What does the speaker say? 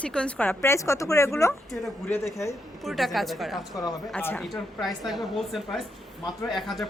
Sequence করা। Price কত করে এগুলো? একটু এটা ঘুরে দেখাই, একটু ডিজাইনটা পুরোটা কাজ করা। কাজ করা হবে। আর এটার প্রাইস থাকবে হোলসেল প্রাইস মাত্র 1000।